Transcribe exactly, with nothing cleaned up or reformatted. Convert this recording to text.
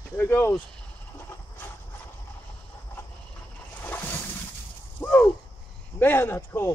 There it goes. Woo! Man, that's cold.